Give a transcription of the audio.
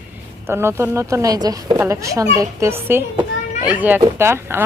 তো নতুন নতুন এই যে কালেকশন দেখতেছি, এই যে একটা আমার।